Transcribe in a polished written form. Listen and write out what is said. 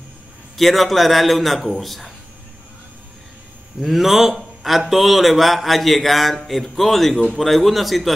Quiero aclararle una cosa. No a todo le va a llegar el código. Por alguna situación.